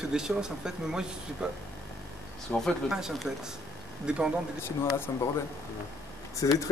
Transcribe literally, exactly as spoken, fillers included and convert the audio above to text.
Des choses en fait, mais moi je suis pas. Parce qu'en fait, le. En fait, dépendant des Chinois, c'est un bordel. C'est des très.